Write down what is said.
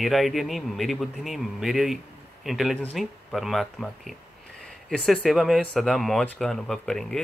मेरा आइडिया नहीं, मेरी बुद्धि नहीं, मेरी इंटेलिजेंस नहीं, परमात्मा की। इससे सेवा में सदा मौज का अनुभव करेंगे।